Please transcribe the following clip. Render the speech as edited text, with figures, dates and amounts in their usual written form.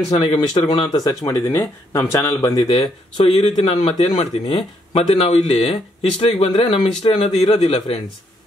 ನನಗೆ ಮಿಸ್ಟರ್ ಗುಣ ಅಂತ ಸರ್ಚ್ ಮಾಡಿದ್ದೀನಿ, ನಮ್ಮ ಚಾನಲ್ ಬಂದಿದೆ. ಸೊ ಈ ರೀತಿ ನಾನು ಮತ್ತೆ ಏನು ಮಾಡ್ತೀನಿ, ಮತ್ತೆ ನಾವು ಇಲ್ಲಿ ಹಿಸ್ಟ್ರಿಗೆ ಬಂದರೆ ನಮ್ಮ ಹಿಸ್ಟ್ರಿ ಅನ್ನೋದು ಇರೋದಿಲ್ಲ ಫ್ರೆಂಡ್ಸ್.